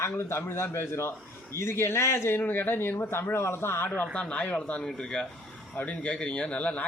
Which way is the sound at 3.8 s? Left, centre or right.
Left.